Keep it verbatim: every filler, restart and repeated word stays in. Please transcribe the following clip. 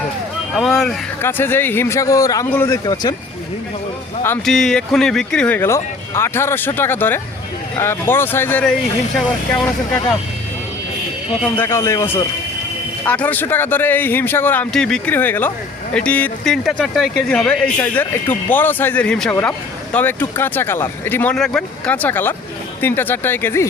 আমার কাছে যেই হিমসাগর আমগুলো দেখতে পাচ্ছেন, আমটি এক্ষুনি বিক্রি হয়ে গেল আঠারোশো টাকা দরে। আহ, বড় সাইজের এই হিমসাগর। কেমন আছেন কাকা? প্রথম দেখা হলো এবছর। আঠারোশো টাকা দরে এই হিমসাগর আমটি বিক্রি হয়ে গেল। এটি তিনটা চারটায় কেজি হবে এই সাইজের, একটু বড় সাইজের হিমসাগর আম, তবে একটু কাঁচা কালার। এটি মনে রাখবেন, কাঁচা কালার, তিনটা চারটায় কেজি।